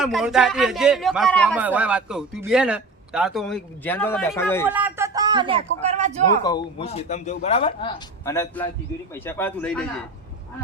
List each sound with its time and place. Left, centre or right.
0.0 s a man's voice: centre
4.6 s speech: centre; by 6.4 s right
6.4 s a man's voice: centre